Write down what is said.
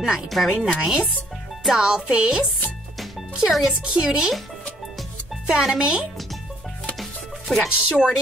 Night, very nice. Doll Face. Curious Cutie. Fanime. We got Shorty.